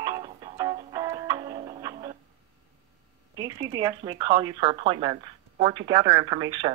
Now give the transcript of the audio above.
DCBS may call you for appointments or to gather information.